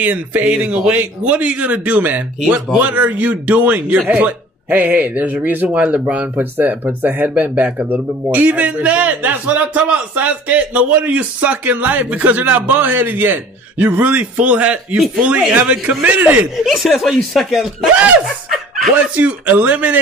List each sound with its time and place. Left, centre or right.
0.0 s a man's voice: right
16.2 s speech: right
16.6 s speech: centre
17.9 s a man's voice: right